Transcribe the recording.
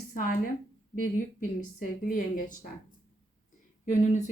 Misali bir yük binmiş sevgili yengeçler. Yönünüzü